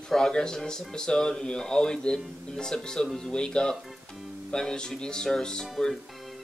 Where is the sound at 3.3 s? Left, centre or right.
Centre.